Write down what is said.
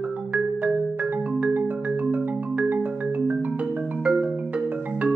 (no speech)